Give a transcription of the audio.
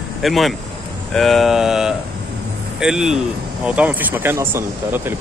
المهم هو طبعا مفيش مكان أصلا للطيارات.